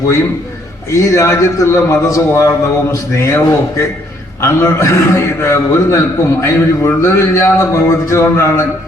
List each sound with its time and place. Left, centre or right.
0.9 s speech: left